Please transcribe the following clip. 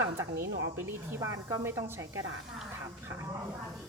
หลังจากนี้หนูเอาไปรีดที่บ้านก็ไม่ต้องใช้กระดาษทับค่ะ